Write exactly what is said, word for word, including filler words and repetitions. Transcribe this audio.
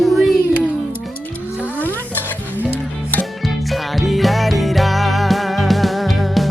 ชาดีดาดีดา